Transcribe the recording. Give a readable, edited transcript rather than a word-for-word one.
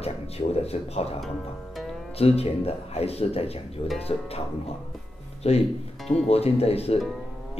讲求的是泡茶方法，之前的还是在讲求的是茶文化，所以中国现在是。